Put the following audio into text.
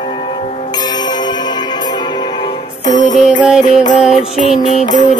सुरवरवर्षिणि।